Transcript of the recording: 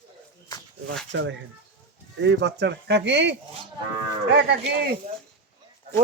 বাচ্চা দেখেন, এই বাচ্চার কাকি, হ্যাঁ কাকি।